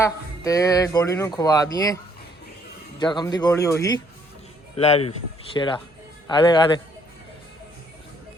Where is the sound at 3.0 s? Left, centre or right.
Centre.